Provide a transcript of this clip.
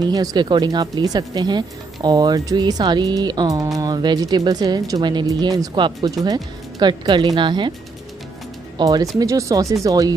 है उसके अकॉर्डिंग आप ले सकते हैं। और जो ये सारी वेजिटेबल्स हैं जो मैंने ली है, इसको आपको जो है कट कर लेना है। और इसमें जो सॉसेज और